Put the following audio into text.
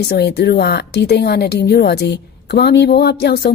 ဆိုရင်သူတို့ကဒီသိင်္ဂါနဒီမြို့တော်ကြီးကမ္ဘာမြေပေါ်ကပျောက်ဆုံး။